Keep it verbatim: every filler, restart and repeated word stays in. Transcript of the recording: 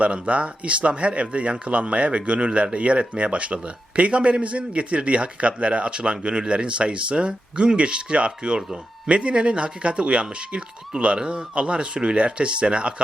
Yıllarında İslam her evde yankılanmaya ve gönüllerde yer etmeye başladı. Peygamberimizin getirdiği hakikatlere açılan gönüllerin sayısı gün geçtikçe artıyordu. Medine'nin hakikate uyanmış ilk kutluları Allah Resulü ile ertesi sene.